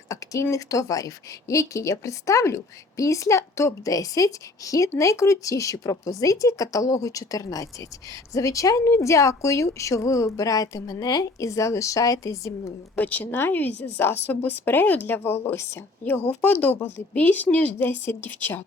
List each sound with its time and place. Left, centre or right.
0.5 s a woman's voice: left
13.0 s a woman's voice: centre
16.0 s a woman's voice: centre